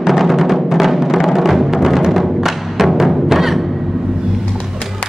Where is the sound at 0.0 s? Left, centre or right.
Centre.